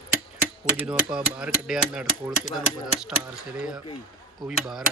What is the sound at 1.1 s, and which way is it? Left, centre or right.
Speech, centre.